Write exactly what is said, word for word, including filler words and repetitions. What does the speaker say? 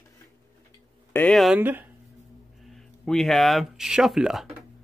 And we have Shuffler.